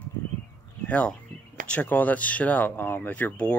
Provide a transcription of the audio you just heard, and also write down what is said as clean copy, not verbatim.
Hell, check all that shit out. If you're bored.